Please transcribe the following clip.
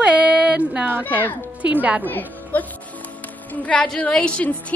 Win. No, okay. Team Dad wins. Congratulations,